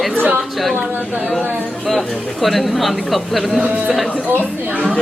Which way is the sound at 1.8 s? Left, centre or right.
Centre.